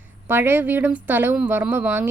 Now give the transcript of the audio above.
പഴയ വീടും സ്ഥലവും വർമ്മ വാങ്ങി.